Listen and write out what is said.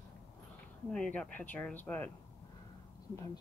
I know you got pictures, but sometimes.